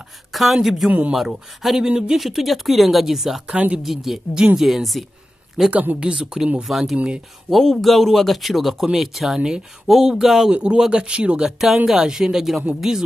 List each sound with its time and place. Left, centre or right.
0.3 s a sound: centre
0.6 s a man's voice: centre
0.8 s speech: right
1.1 s a man's voice: centre
3.5 s speech: right
3.8 s a man's voice: centre
5.7 s speech: right
6.7 s a man's voice: centre
10.5 s speech: right
11.6 s speech: centre